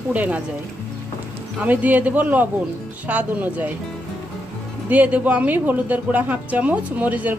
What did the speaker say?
পুড়ে না যায়। আমি দিয়ে দেব লবণ স্বাদ অনুযায়ী। দিয়ে দেব আমি হলুদের গুঁড়া হাফ চামচ, মরিচের।